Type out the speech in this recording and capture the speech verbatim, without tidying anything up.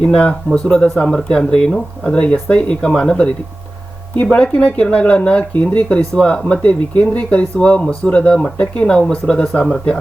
ಇನ್ನು ಮಸೂರದ ಸಾಮರ್ಥ್ಯ ಅಂದರೆ ಏನು? ಅದರ ಎಸ್ I ಏಕಮಾನ ಬರೀರಿ. ಈ ಬೆಳಕಿನ ಕಿರಣಗಳನ್ನು ಕೇಂದ್ರೀಕರಿಸುವ ಮತ್ತು ವಿಕೇಂದ್ರೀಕರಿಸುವ ಮಸೂರದ ಮಟ್ಟಕ್ಕೆ ನಾವು ಮಸೂರದ ಸಾಮರ್ಥ್ಯ.